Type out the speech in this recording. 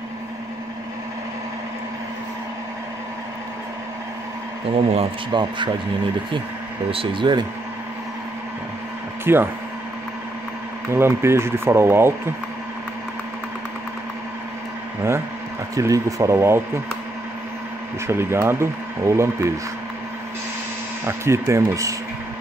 Então vamos lá, vou te dar uma puxadinha nele aqui, para vocês verem. Aqui, ó, tem lampejo de farol alto, né? Aqui liga o farol alto, deixa ligado, ou lampejo. Aqui temos